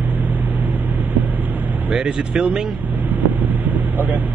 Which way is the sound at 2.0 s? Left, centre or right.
Centre.